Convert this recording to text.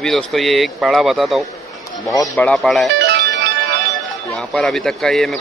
अभी दोस्तों ये एक पाड़ा बताता हूँ, बहुत बड़ा पाड़ा है। यहाँ पर अभी तक का ये मेरे।